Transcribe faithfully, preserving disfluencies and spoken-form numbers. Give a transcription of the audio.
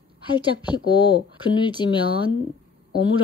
활짝 피고 그늘지면 오므러.